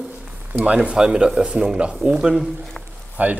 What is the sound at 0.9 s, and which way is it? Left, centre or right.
Speech, centre.